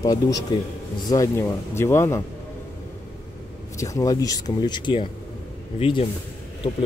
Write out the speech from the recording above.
Подушкой заднего дивана в технологическом лючке видим.